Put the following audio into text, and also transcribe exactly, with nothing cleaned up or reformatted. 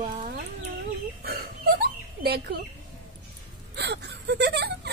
দেখো।